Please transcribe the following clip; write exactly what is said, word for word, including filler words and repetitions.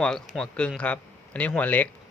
หัวหัวกึ่งครับ อันนี้หัวเล็ก